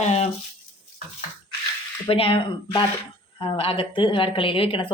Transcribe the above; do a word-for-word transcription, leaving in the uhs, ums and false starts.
ഇപ്പം ഞാൻ ബാത്ത് അകത്ത് അടുക്കളയിൽ വെക്കണ.